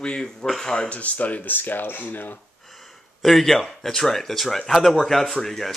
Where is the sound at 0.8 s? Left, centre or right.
Left.